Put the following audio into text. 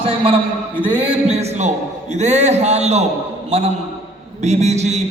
Time మనం ఇదే ప్లేస్లో, ఇదే హాల్లో మనం బీబీజీ.